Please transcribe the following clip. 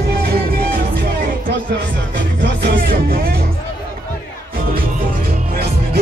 Touchdown, touchdown.